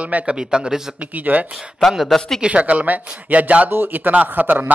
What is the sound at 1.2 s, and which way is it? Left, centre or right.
Speech, right.